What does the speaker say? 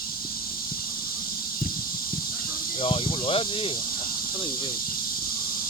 야, 이걸 넣어야지. 저는 이제.